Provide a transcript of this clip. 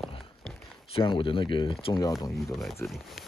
虽然我的那个重要东西都在这里。